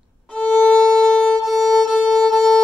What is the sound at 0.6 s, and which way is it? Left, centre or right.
Violin, centre.